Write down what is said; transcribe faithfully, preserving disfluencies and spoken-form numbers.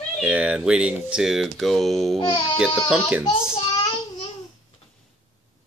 And waiting to go get the pumpkins.